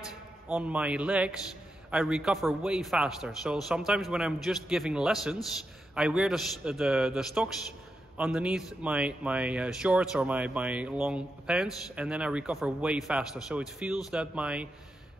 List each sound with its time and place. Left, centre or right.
0.5 s speech: centre